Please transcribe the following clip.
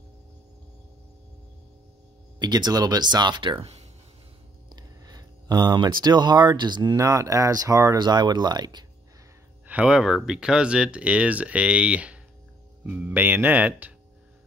It gets a little bit softer. It's still hard, just not as hard as I would like. However, because it is a bayonet,